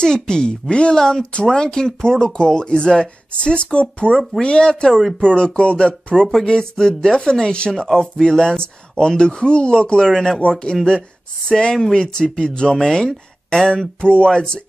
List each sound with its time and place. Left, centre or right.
0.0 s speech: centre